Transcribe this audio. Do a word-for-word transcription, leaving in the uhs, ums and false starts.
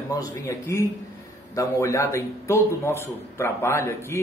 Irmãos, vim aqui dar uma olhada em todo o nosso trabalho aqui.